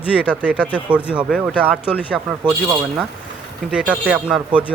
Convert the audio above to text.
জি, এটাতে 4G হবে। ওটা 48-এ আপনার 4G পাবেন না, কিন্তু এটাতে আপনার 4G।